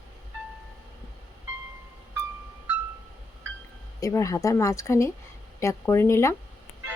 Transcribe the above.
এবার হাতার মাঝখানে ট্যাগ করে নিলাম।